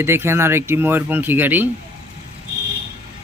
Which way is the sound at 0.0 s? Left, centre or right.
Centre.